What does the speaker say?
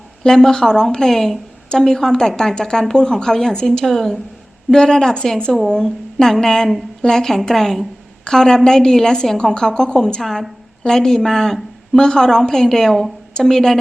และเมื่อเขาร้องเพลง จะมีความแตกต่างจากการพูดของเขาอย่างสิ้นเชิง ด้วยระดับเสียงสูง หนักแน่น และแข็งแกร่ง เขาแรปได้ดีและเสียงของเขาก็คมชัด และดีมาก เมื่อเขาร้องเพลงเร็ว จะมีได